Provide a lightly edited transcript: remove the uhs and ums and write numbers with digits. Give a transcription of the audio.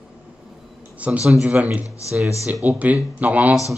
Ça me sonne du 20 000. C'est OP. Normalement, ça me